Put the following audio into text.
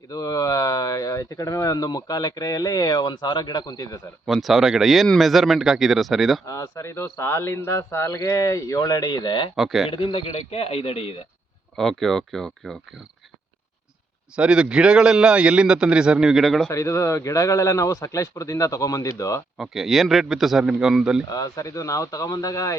ಇದು ಹೆಚ್ಚು ಕಡಿಮೆ ಒಂದು 3/4 ಎಕರೆಯಲ್ಲಿ 1000 ಗಿಡ ಕುಂತಿದೆ ಸರ್. 1000 ಗಿಡ. ಏನು ಮೆಜರ್ಮೆಂಟ್ಗೆ ಹಾಕಿದ್ದೀರಾ ಸರ್ ಇದು? ಸರ್, ಇದು ಸಾಲಿಂದ ಸಾಲ್ಗೆ 7 ಅಡಿ ಇದೆ. ಗಿಡದಿಂದ ಗಿಡಕ್ಕೆ 5 ಅಡಿ ಇದೆ. Okay okay okay okay okay sir, ಇದು ಗಿಡಗಳೆಲ್ಲ ಎಲ್ಲಿಂದ ತಂದ್ರಿ ಸರ್ ನೀವು ಗಿಡಗಳು? ಸರ್, ಇದು ಗಿಡಗಳೆಲ್ಲ ನಾವು ಸಕಲೇಶ್ಪುರದಿಂದ ತಗೊಂಬಂದಿದ್ದು. ಓಕೆ, ಏನು ರೇಟ್ ಬಿತ್ತು ಸರ್ ನಿಮಗೆ ಒಂದರಲ್ಲಿ? ಸರ್, ಇದು ನಾವು ತಗೊಂಬಂದಾಗ